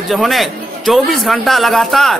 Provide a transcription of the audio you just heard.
जिन्होंने 24 घंटा लगातार।